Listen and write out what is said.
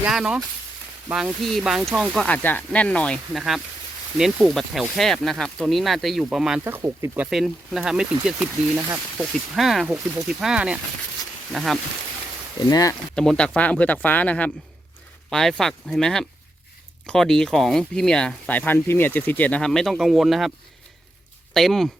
ยะเนาะ บางที่บางช่องก็อาจจะแน่นหน่อยนะครับ เน้นปลูกแบบแถวแคบนะครับ ตัวนี้น่าจะอยู่ประมาณสัก60กว่าเซนนะครับ ไม่ถึง70ดีนะครับ65 60 65เนี่ย นะครับ เห็นไหมฮะตำบลตากฟ้าอำเภอตากฟ้านะครับ ปลายฝักเห็นไหมครับ ข้อดีของพรีเมียร์สายพันธุ์พรีเมียร์747นะครับ ไม่ต้องกังวลนะครับ เต็ม